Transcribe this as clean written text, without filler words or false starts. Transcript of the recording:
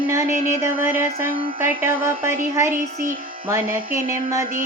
ನೆನೆದವರ ಸಂಕಟವ ಪರಿಹರಿಸಿ ಮನಕ್ಕೆ ನೆಮ್ಮದಿ.